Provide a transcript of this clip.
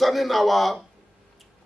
Concerning our